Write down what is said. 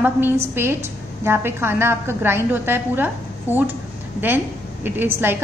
Stomach means पेट, जहाँ पे खाना आपका ग्राइंड होता है पूरा food. Then it is like.